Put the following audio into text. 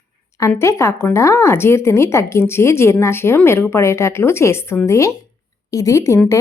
అంతేకాకుండా అజీర్తిని తగ్గించి జీర్ణాశయం మెరుగుపడేటట్లు చేస్తుంది. ఇది తింటే.